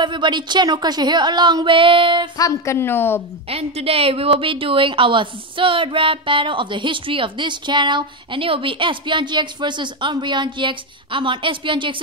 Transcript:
Everybody, Channel Crusher here along with Pumpkin Knob. And today we will be doing our third rap battle of the history of this channel, and it will be EspeonGX versus UmbreonGX. I'm on EspeonGX's